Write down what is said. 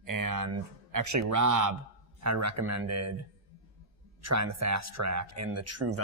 And actually, Rob had recommended trying the FastTrack in the True